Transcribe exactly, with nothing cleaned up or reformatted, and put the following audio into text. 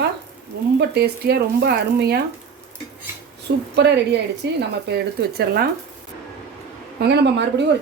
ரொம்ப டேஸ்டியாக, ரொம்ப அருமையாக, சூப்பராக ரெடி ஆகிடுச்சு. நம்ம இப்போ எடுத்து வச்சிடலாம். வாங்க, நம்ம மறுபடியும் ஒரு.